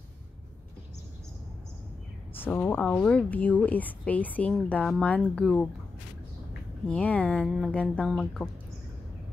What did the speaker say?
So, our view is facing the mangrove. Yan, magandang mag